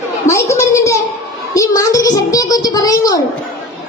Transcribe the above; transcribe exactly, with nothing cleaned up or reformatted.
മയക്കുമരുന്നിന്റെ ഈ മാന്ത്രിക ശക്തിയെക്കുറിച്ച് പറയുമ്പോൾ.